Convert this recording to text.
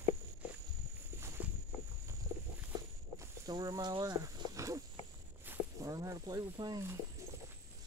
Story of my life. Learn how to play with pain.